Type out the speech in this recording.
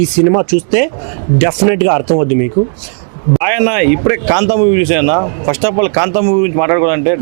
ఈ సినిమా చూస్తే డెఫినెట్గా అర్థమవుద్ది మీకు. ఆయన ఇప్పుడే కాంతా మూవీ చూసాను. First of all Kantha movie గురించి మాట్లాడుకోవాలంటే.